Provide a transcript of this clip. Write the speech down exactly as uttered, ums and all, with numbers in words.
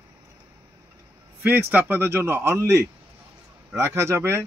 Fixed আপনাদের জন্য only রাখা যাবে।